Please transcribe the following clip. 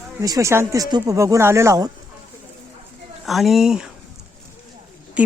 विश्वशांती स्तूप बघून आलेलो आहोत आणि.